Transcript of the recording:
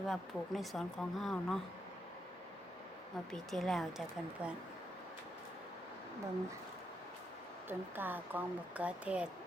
ว่าปลูกในสวนของเฮาเนาะ เมื่อปีที่แล้วจ้ะเพื่อนๆ เบิ่งต้นกล้าของมะเขือเทศ